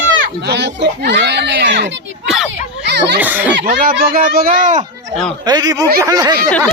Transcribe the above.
বগা, বগা, বগা। এইটি বোকা নাই।